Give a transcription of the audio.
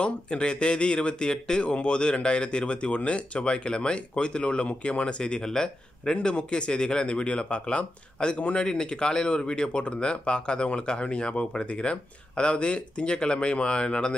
இன்றைய தேதி 28/9/2021 செவ்வாய்க்கிழமை. குவைத்தில் உள்ள முக்கியமான செய்திகளில் ரெண்டு முக்கிய செய்திகளை இந்த வீடியோவில் பார்க்கலாம். அதுக்கு முன்னாடி இன்றைக்கி காலையில் ஒரு வீடியோ போட்டிருந்தேன், பார்க்காதவங்களுக்காக வேண்டி ஞாபகப்படுத்திக்கிறேன். அதாவது திங்கட்கிழமை நடந்த